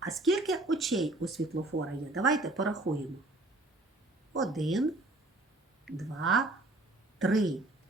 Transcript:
А скільки очей у світлофора є? Давайте порахуємо. Один, два, три.